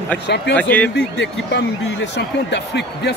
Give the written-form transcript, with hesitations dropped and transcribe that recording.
Champion Zombie de Kibambi, les champions d'Afrique, bien.